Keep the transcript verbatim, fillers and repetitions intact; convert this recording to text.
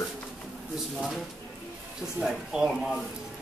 This mother, just like all mothers.